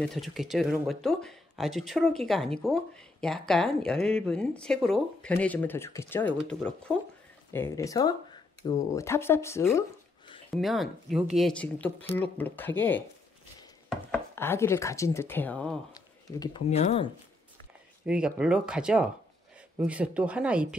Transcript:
더 좋겠죠. 이런 것도 아주 초록이가 아니고 약간 엷은 색으로 변해주면 더 좋겠죠. 이것도 그렇고. 네, 그래서 요 탑삽스 보면 여기에 지금 또 불룩불룩하게 아기를 가진 듯해요. 여기 보면 여기가 불룩하죠. 여기서 또 하나 잎이